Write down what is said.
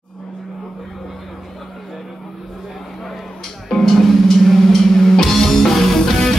(no speech)